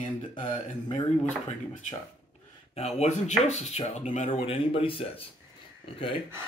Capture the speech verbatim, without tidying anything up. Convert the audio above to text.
And, uh, and Mary was pregnant with child. Now, it wasn't Joseph's child, no matter what anybody says. Okay?